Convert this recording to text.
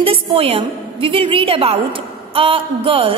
In this poem, we will read about a girl.